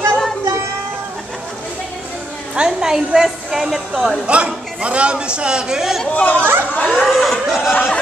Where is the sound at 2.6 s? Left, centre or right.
Centre.